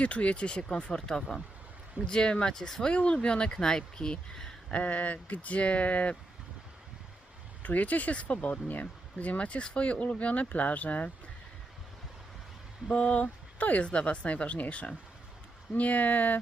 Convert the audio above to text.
Gdzie czujecie się komfortowo, gdzie macie swoje ulubione knajpki, gdzie czujecie się swobodnie, gdzie macie swoje ulubione plaże, bo to jest dla Was najważniejsze. Nie.